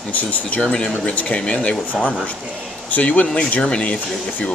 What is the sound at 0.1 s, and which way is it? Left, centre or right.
Speech, left.